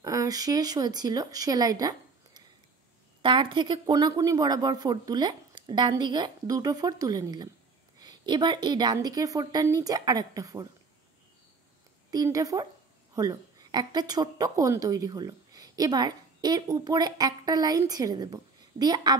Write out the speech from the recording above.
শেষ হয়েছিল সেলাইটা, তার থেকে কোনাকুনি বরাবর ফোড় তুলে ডান দিকে দুটো ফোড় তুলে নিলাম। এবার এই ডান দিকের ফোড়টার নিচে আর একটা ফোড়, তিনটে ফোড় হলো, একটা ছোট্ট কোণ তৈরি হলো। এবার এর উপরে একটা লাইন ছেড়ে দেব, দিয়ে।